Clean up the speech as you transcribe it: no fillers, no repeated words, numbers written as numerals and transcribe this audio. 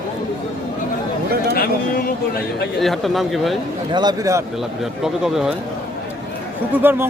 এই হাটটার নাম কি ভাই? ঢেলাপির হাট। ঢেলাপির হাট। কবে কবে হয়? শুক্রবার।